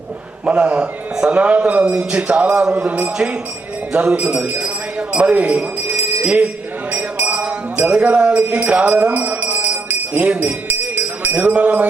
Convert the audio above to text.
మన సనాతనం నుంచి చాలా రోజుల నుంచి జరుగుతున్నది. మరి ఈ జరగడానికి కారణం ఏంది? నిర్మలమైన.